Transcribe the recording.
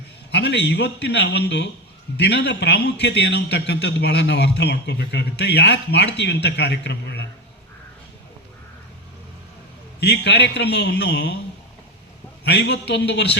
ಆಮೇಲೆ ಇವತ್ತಿನ ಒಂದು ದಿನದ ಪ್ರಾಮುಖ್ಯತೆ ಏನು ಅಂತಕ್ಕಂಥದ್ದು ಭಾಳ ನಾವು ಅರ್ಥ ಮಾಡ್ಕೋಬೇಕಾಗುತ್ತೆ. ಯಾಕೆ ಮಾಡ್ತೀವಿ ಅಂತ ಕಾರ್ಯಕ್ರಮಗಳ. ಈ ಕಾರ್ಯಕ್ರಮವನ್ನು 51 ವರ್ಷ.